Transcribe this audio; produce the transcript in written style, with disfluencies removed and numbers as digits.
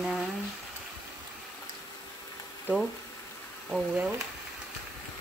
Na to oil.